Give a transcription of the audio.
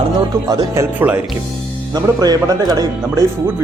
കാണുന്നവർക്കും അത് ഹെൽപ്ഫുൾ ആയിരിക്കും. നമ്മുടെ പ്രേമണന്റെ കടയും നമ്മുടെ ഈ ഫുഡ്.